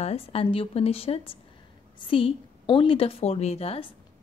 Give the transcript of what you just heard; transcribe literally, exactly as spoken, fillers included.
And the Upanishads. C. Only the four Vedas.